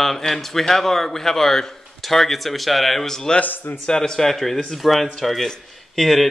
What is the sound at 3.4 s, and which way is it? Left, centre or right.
Speech, left.